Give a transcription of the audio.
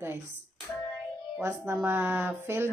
Guys. Once na ma-feel.